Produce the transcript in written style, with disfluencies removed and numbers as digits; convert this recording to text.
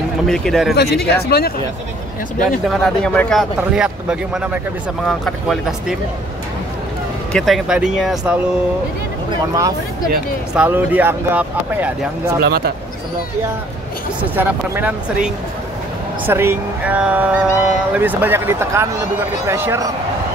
Memiliki dari Indonesia. Bukan sini, Kak, sebelahnya, Kak. Yang sebelahnya. Dan dengan adanya mereka terlihat bagaimana mereka bisa mengangkat kualitas tim. Kita yang tadinya selalu, mohon maaf, selalu dianggap apa ya? Dianggap sebelah mata. Sebelah, ya, secara permainan sering lebih sebanyak ditekan, lebih banyak di pressure.